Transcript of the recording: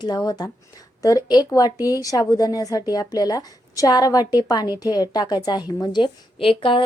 होता. तर एक वाटी साबुदाण्यासाठी आपल्याला 4 वाटी पाणी टाकायचं आहे. म्हणजे एका